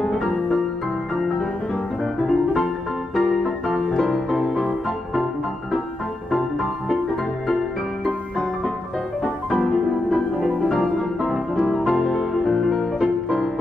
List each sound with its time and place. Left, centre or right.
0.0 s music: centre
2.2 s music: centre
9.5 s music: centre
11.1 s music: centre
11.6 s music: centre